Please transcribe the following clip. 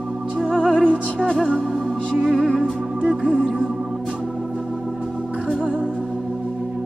Carî çaran jî digirim. Kal.